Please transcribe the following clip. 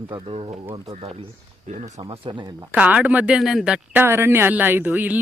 ಅಂಥದ್ದು ಹೋಗುವಂಥದ್ದಾಗಲಿ ಏನು ಸಮಸ್ಯೆನೇ ಇಲ್ಲ. ಕಾಡು ಮಧ್ಯೆ ದಟ್ಟ ಅರಣ್ಯ ಅಲ್ಲ ಇದು.